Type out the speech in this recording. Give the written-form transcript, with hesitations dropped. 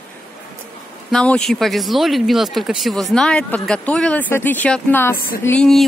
Нам очень повезло, Людмила столько всего знает, подготовилась, в отличие от нас, ленивых.